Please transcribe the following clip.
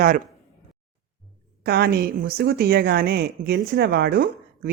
కానీ ముసుగు తీయగానే గెలిచినవాడు.